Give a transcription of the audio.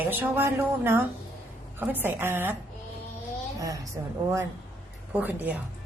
ก็ชอบวาดรูปเนาะ เขาเป็นสาย art ส่วนอ้วน พูดคนเดียว